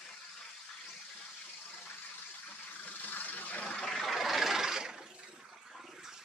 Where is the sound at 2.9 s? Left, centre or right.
Left.